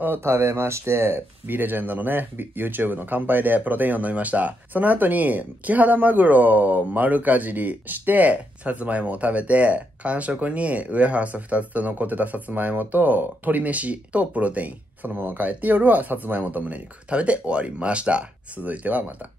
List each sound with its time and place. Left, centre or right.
0.0 s speech: right
1.5 s speech: right
15.1 s speech: right